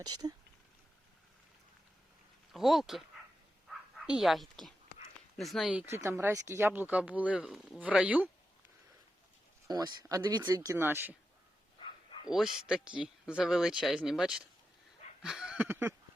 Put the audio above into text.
Бачите? Голки і ягідки. Не знаю, які там райські яблука були в раю. Ось, а дивіться, які наші. Ось такі, завеличезні, бачите?